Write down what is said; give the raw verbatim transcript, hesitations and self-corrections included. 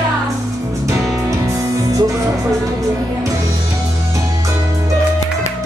Somos la policía.